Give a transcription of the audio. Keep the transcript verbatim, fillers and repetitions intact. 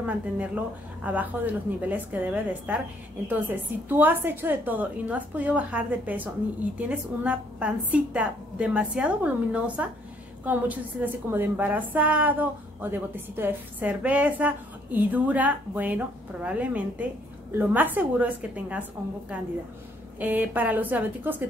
Mantenerlo abajo de los niveles que debe de estar. Entonces, si tú has hecho de todo y no has podido bajar de peso ni, y tienes una pancita demasiado voluminosa, como muchos dicen así como de embarazado o de botecito de cerveza y dura, bueno, probablemente lo más seguro es que tengas hongo cándida. Eh, para los diabéticos que